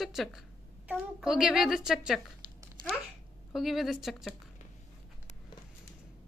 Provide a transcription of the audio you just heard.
Chak chak. Who give you this chak chak? Huh? Who give you this chak chak?